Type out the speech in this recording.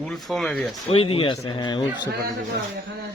উলফও maybe আছে। ওই দিকে আছে, হ্যাঁ, উলফ শেফার্ড।